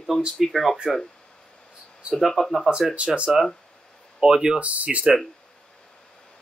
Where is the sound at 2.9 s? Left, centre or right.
Right.